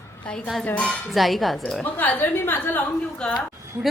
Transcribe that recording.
ताई काजळ, जाई काजळ. मग काजळ मी माझं लावून घेऊ का? कुठे?